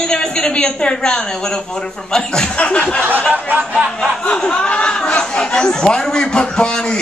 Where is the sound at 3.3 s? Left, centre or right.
Right.